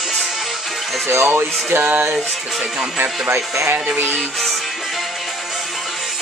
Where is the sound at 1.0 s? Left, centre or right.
Right.